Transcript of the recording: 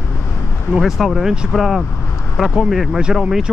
no restaurante pra comer, mas geralmente.